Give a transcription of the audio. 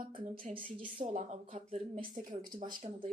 Hakkının temsilcisi olan Avukatların Meslek Örgütü Başkan Adayı.